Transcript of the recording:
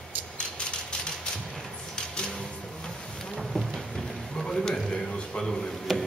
Ma puoi riprendere lo spadone?